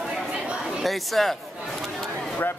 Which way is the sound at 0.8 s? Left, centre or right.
Centre.